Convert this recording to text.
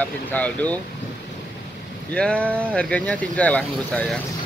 Insaldo. Ya harganya cincai lah menurut saya.